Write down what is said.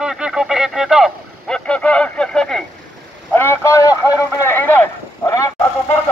يديكم بانتظام والتفاعل الجسدي. الوقاية خير من العلاج.